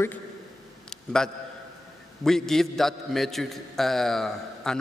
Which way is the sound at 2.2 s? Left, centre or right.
Centre.